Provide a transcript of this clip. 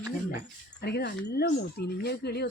അല്ലെങ്കിൽ നല്ല മൂത്തിന് ഇനി കിളി.